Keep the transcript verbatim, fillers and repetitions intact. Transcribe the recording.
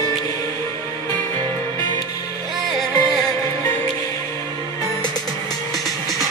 Yeah.